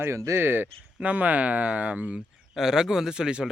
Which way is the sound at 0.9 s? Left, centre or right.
Right.